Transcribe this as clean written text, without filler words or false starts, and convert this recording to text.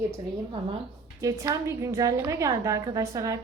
Getireyim hemen. Geçen bir güncelleme geldi arkadaşlar.